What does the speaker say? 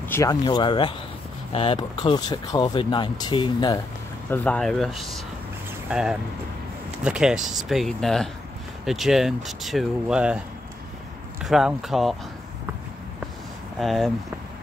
January, but due to COVID-19 virus, the case has been adjourned to Crown Court.